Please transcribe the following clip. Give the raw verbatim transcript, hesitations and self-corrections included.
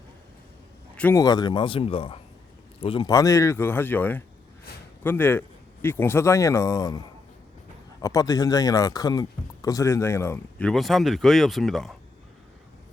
중국 아들이 많습니다. 요즘 반일 그거 하지요. 근데 이 공사장에는 아파트 현장이나 큰 건설 현장에는 일본 사람들이 거의 없습니다.